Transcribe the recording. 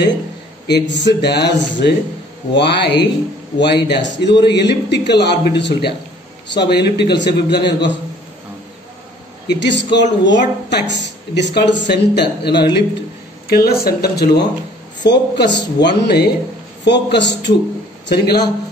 X dash Y Y dash. இது ஒரு elliptical ஆர்பிட்னு சொல்லிட்டேன். ஸோ அப்போ எலிப்டிக்கல் ஷேப் இப்படி தானே இருக்கும். It is called vertex, it is called centre. ஏன்னா எலிப்டிக்கல்ல சென்டர்னு சொல்லுவோம். ஃபோக்கஸ் 1, ஃபோக்கஸ் 2, சரிங்களா?